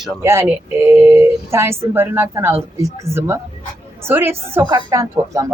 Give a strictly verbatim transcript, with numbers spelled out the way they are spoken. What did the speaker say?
Yani e, bir tanesini barınaktan aldım ilk kızımı. Sonra hepsi sokaktan toplanma.